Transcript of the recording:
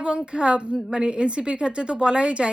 এবং মানে এনসিপির ক্ষেত্রে তো বলাই যায়।